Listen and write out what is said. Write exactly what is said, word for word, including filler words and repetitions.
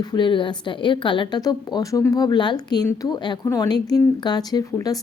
ফুলের গাছটা। এর কালারটা তো অসম্ভব লাল, কিন্তু এখন অনেক দিন গাছের ফুলটা।